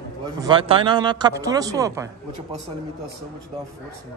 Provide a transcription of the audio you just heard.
Vai tá aí na captura sua, pai. Vou te passar a alimentação, vou te dar uma força, mano.